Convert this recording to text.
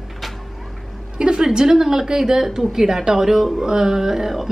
ഇത് ഫ്രിഡ്ജിലും നിങ്ങൾക്ക് ഇത് തൂക്കിയിടാം കേട്ടോ. ഒരു